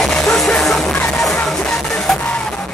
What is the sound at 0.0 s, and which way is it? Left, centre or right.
Music, centre.